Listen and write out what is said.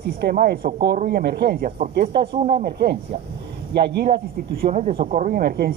Sistema de socorro y emergencias, porque esta es una emergencia, y allí las instituciones de socorro y emergencia.